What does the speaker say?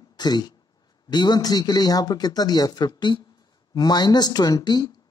3, D13 के लिए यहाँ पर कितना दिया है 50 माइनस 20।